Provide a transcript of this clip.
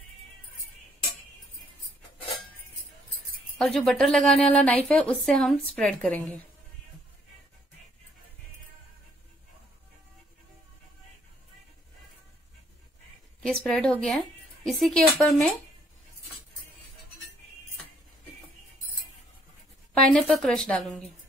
और जो बटर लगाने वाला नाइफ है उससे हम स्प्रेड करेंगे। ये स्प्रेड हो गया है। इसी के ऊपर मैं पाइनएप्पल क्रश डालूंगी।